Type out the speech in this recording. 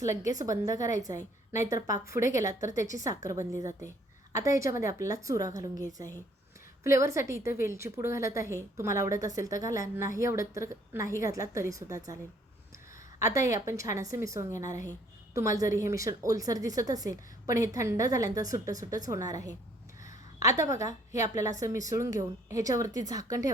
लगेच बंद करायचा आहे, नाहीतर पाक पुढे गेला तर त्याची साखर बनली जाते. आता याच्यामध्ये आपल्याला चुरा घालून घ्यायचा आहे. फ्लेवरसाठी इथं वेलची पूड घालत आहे. तुम्हाला आवडत असेल तर घाला, नाही आवडत तर नाही घातला तरीसुद्धा चालेल. आता हे आपण छान असं मिसळून घेणार आहे. तुम्हाला जरी हे मिश्रण ओलसर दिसत असेल पण हे थंड झाल्यानंतर सुट्टं सुट्टंच होणार आहे. आता बघा, हे आपल्याला असं मिसळून घेऊन ह्याच्यावरती झाकण ठेवायचं.